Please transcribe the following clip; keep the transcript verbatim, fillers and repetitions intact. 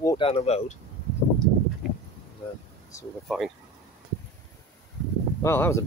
Walk down the road. Uh, see what we can find. Well, that was a